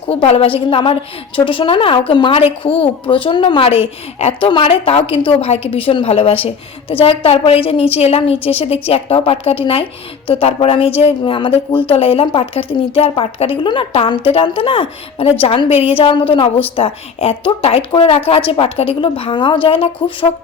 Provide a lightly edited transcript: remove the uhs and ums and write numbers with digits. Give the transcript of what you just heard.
খুব ভালোবাসে। কিন্তু আমার ছোটো সোনা না ওকে মারে, খুব প্রচণ্ড মারে, এত মারে তাও কিন্তু ও ভাইকে ভীষণ ভালোবাসে। তো যাই হোক, তারপরে এই যে নিচে এলাম, নিচে এসে দেখছি একটাও পাটকাঠি নাই। তো তারপর আমি যে আমাদের কুলতলা এলাম পাটকাঠি নিতে। আর পাটকাঠিগুলো না টানতে টানতে না মানে জান বেরিয়ে যাওয়ার মতন অবস্থা, এত টাইট করে রাখা আছে পাটকাঠিগুলো, ভাঙাও যায় না, খুব শক্ত।